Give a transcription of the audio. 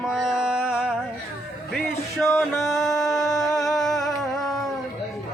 Biswanath.